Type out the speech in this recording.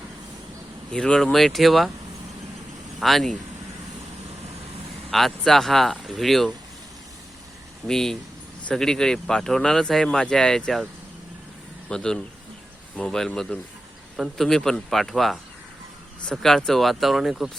हिरवळमय ठेवा. आणि आजचा हा व्हिडिओ मी सगळीकडे पाठवणारच आहे माझ्या याच्यामधून, मोबाईलमधून, पण तुम्ही पण पाठवा. सकाळचं वातावरण हे खूप.